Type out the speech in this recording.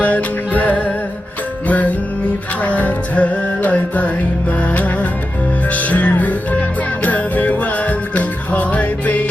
มันเบลอ มันมีภาพเธอลอยไปมา ชีวิตมันเริ่มไม่ว่างต้องคอยไป